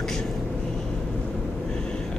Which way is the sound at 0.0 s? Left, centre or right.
Centre.